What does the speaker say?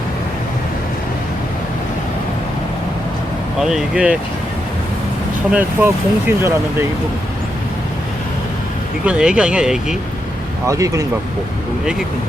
아니 이게 처음에 토하 공수인 줄 알았는데 이건 애기 아닌가? 애기? 아기 그림 같고, 이거 애기 그림.